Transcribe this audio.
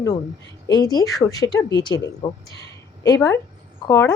নুন, এই দিয়ে সর্ষেটা বেটে নেব। এবার কড়া।